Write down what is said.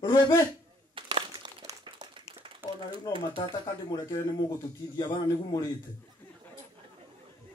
Rũbĩ. Ona rĩu no matata kandi mũrekere nĩ mũgũtũtindia bana nĩguo mũrĩte.